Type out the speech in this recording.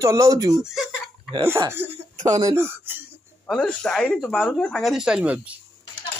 ଚଲଉଛୁ ହେଲା ତ। ଅନେଇଲୁ, ଅନେଇଲୁ, ଷ୍ଟାଇଲ ମାରୁଛୁ, ସାଂଘାତିକ ଷ୍ଟାଇଲ ମାରୁଛି।